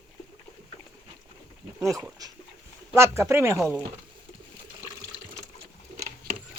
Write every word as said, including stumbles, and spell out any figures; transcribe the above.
Не хоче. Лапка, прийми голову.